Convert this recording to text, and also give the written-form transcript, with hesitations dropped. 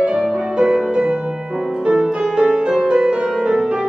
(no speech)